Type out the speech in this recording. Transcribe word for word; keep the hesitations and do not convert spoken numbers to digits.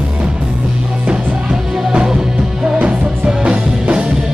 (no speech)